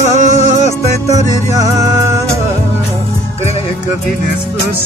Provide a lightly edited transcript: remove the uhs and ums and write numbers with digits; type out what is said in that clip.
Asta-i tare rea, cred că vine sfârșitul.